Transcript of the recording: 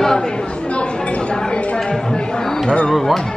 Very good wine.